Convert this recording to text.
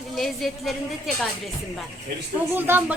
Lezzetlerinde tek adresim ben. Google'dan.